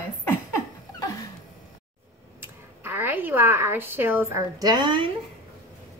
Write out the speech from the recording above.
All right, you all, our shells are done.